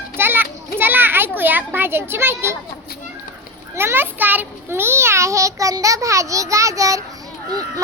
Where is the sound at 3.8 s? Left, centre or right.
Right.